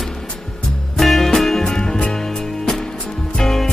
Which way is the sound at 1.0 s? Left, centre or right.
Centre.